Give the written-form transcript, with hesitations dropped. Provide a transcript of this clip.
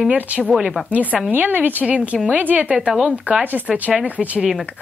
Пример чего-либо. Несомненно, вечеринки Мэдди – это эталон качества чайных вечеринок.